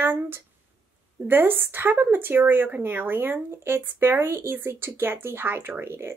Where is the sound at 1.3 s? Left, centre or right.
Right.